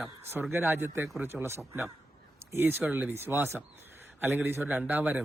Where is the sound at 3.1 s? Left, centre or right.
Right.